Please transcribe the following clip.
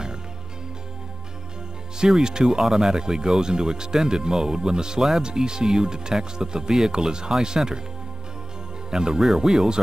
Series 2 automatically goes into extended mode when the SLABS ECU detects that the vehicle is high-centered and the rear wheels